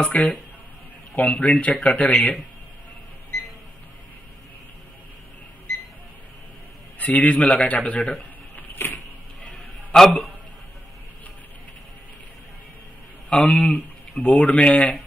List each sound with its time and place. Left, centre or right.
0.0 s speech: left
7.0 s speech: left
8.5 s a sound: left
9.9 s a man's voice: centre
13.4 s speech: left